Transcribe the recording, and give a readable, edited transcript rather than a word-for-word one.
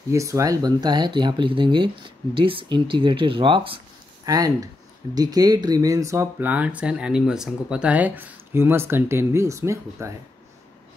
ये सॉइल बनता है। तो यहाँ पर लिख देंगे disintegrated rocks and decayed remains of plants and animals. हमको पता है ह्यूमस कंटेंट भी उसमें होता है।